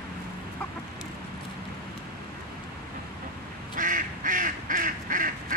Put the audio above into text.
(no speech)